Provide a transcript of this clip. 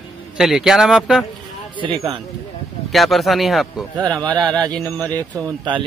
चलिए, क्या नाम है आपका? श्रीकांत। क्या परेशानी है आपको? सर, हमारा अराजी नंबर 139।